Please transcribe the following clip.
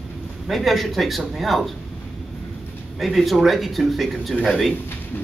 Maybe I should take something out. Maybe it's already too thick and too heavy.